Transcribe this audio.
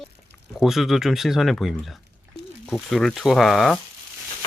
고수도 좀 신선해 보입니다. 국수를 투하.